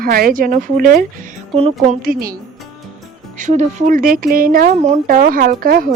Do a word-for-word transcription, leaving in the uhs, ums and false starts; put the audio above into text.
হারে যেন ফুলের কোনো কমতি নেই। শুধু ফুল দেখলেই না, মনটাও হালকা।